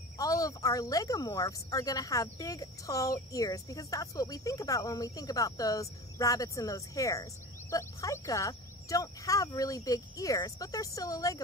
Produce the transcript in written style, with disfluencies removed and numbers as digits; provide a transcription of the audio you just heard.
All of our lagomorphs are gonna have big, tall ears because that's what we think about when we think about those rabbits and those hares. But pika don't have really big ears, but they're still a